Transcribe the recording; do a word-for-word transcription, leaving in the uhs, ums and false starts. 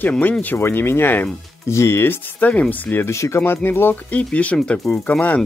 Мы ничего не меняем. Есть, ставим следующий командный блок и пишем такую команду.